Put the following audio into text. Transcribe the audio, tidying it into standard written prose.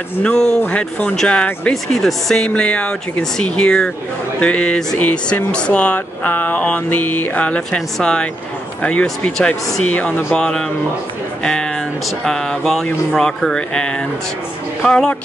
No headphone jack, basically the same layout. You can see here there is a SIM slot on the left-hand side, a USB Type-C on the bottom, and volume rocker and power lock.